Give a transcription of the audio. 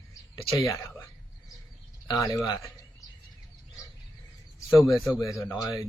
တစ်ချက်ရတာပါ။အဲ့ဒါလည်းကစုပ်ပဲစုပ်ပဲဆိုတော့။